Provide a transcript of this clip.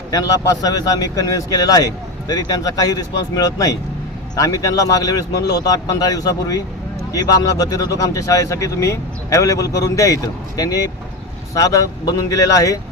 त्यांना 5-6 वेळेस आम्ही कन्व्हिन्स केलेला आहे, तरी त्यांचा काही रिस्पॉन्स मिळत नाही. आम्ही त्यांना मागल्या वेळेस म्हणलो होतो 8-15 दिवसापूर्वी की बा आम्हाला गतिरोधक आमच्या शाळेसाठी तुम्ही अवेलेबल करून द्या इथं. त्यांनी साधं बनवून दिलेलं आहे.